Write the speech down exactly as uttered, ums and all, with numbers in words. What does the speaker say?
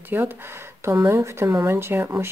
J, to my w tym momencie musimy